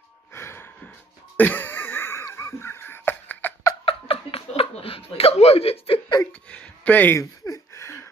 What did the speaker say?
Come on, just bathe.